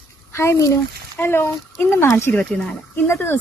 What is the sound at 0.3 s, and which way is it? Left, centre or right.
Speech, left.